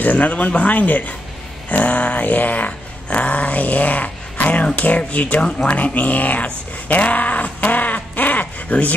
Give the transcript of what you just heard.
There's another one behind it. Ah, yeah. Ah, yeah. I don't care if you don't want it in the ass. Ah, ha, ha. Who's